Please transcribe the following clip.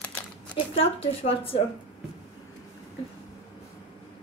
Ich glaube, der Schwarze.